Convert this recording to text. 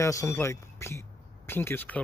Has some like pinkish color.